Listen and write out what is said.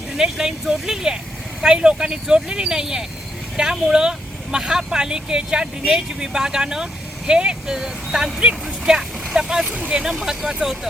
Drainage line जोडलेली आहे, काही लोकांनी जोडलेली नाही आहे. त्यामुळं महापालिकेच्या ड्रेनेज विभागानं हे तांत्रिकदृष्ट्या तपासून घेणं महत्त्वाचं होतं.